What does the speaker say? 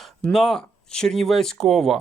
на Чернівецьку ОВА.